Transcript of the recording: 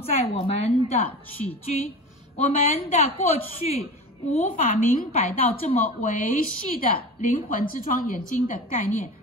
在我们的起居，我们的过去无法明白到这么维系的灵魂之窗、眼睛的概念。